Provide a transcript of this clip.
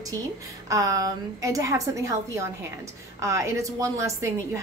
And to have something healthy on hand. And it's one less thing that you